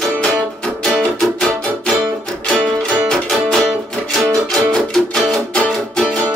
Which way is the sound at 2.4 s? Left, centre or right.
Centre.